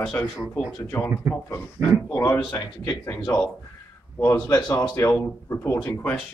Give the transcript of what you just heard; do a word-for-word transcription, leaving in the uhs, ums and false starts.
Social reporter John Popham. And all I was saying to kick things off was, let's ask the old reporting question.